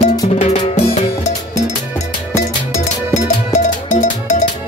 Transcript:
(no speech)